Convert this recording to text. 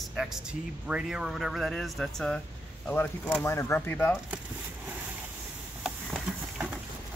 XT radio or whatever that is. That's a lot of people online are grumpy about.